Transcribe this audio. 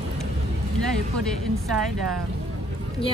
Yeah, you put it inside the.